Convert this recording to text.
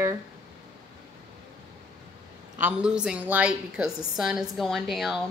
I'm losing light because the sun is going down.